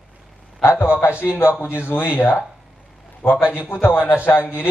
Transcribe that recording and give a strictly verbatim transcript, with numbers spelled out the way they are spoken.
Hata wakashindwa kujizuia, wakajikuta wanashangilia.